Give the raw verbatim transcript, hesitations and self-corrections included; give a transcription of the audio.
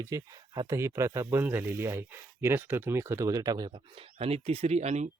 आता ही प्रथा बंद झालेली आहे. यानेसुद्धा तुम्ही खतं वगैरे टाकू शकता. आणि तिसरी आणि.